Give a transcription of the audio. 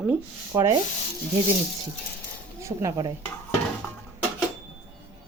আমি কড়াইয়ে ভেজে নিচ্ছি, শুকনা কড়াই।